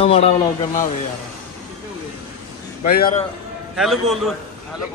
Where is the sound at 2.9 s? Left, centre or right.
Left.